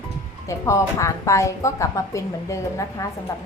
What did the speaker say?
แต่พอผ่านไปก็กลับมาเป็นเหมือนเดิมนะคะสำหรับ